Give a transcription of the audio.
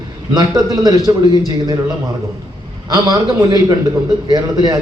നഷ്ടത്തിൽ നിന്ന് രക്ഷപ്പെടുകയും ചെയ്യുന്നതിനുള്ള മാർഗമുണ്ട്. ആ മാർഗം മുന്നിൽ കണ്ടുകൊണ്ട് കേരളത്തിലെ